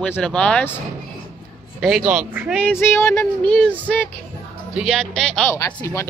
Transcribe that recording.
Wizard of Oz. They going crazy on the music. Do y'all think? Oh, I see Wonder.